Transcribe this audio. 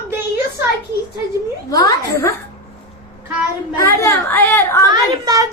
Değiyor sanki, hiç acımıyor ki. Var. Karim ben. Erdem eğer Karim ben.